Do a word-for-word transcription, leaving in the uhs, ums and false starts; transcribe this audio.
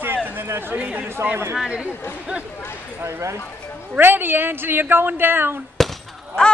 And then that's and then it's all you. Behind it either. All right, ready? Ready, Angela, you're going down.